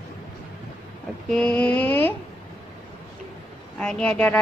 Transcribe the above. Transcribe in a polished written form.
Okey. Ini ada.